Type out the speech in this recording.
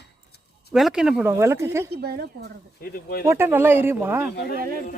விளக்கு என்ன போடுவாங்க? விளக்குக்கு பதிலாக போடுறது. போட்டால் நல்லா எரியுமா? ஒரு இலை எடுத்து.